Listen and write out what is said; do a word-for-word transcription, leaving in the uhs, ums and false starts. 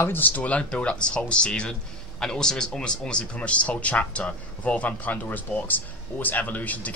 Having the storyline build up this whole season, and also is almost honestly pretty much this whole chapter revolve around Pandora's Box, all its evolution to